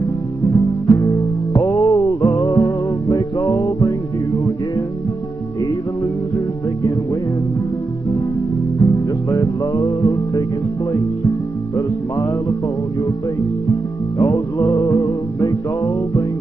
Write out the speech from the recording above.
Oh, love makes all things new again. Even losers, they can win. Just let love take its place. Put a smile upon your face. 'Cause love makes all things.